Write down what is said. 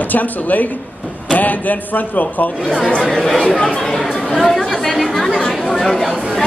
Attempts a leg, and then front throw called.